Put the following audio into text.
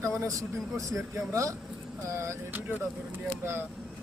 মানে শুটিং করছি আর কি আমরা। এই ভিডিওটা ধরে নিয়ে আমরা।